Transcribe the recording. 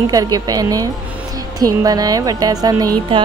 करके पहने, थीम बनाए, बट ऐसा नहीं था।